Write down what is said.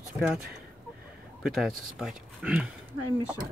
Спят. Пытаются спать.